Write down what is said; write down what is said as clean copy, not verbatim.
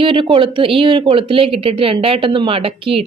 ഈ ഒരു കൊളുത്തിലേക്ക് ഇട്ടിട്ട് രണ്ടായിട്ടൊന്ന് മടക്കി.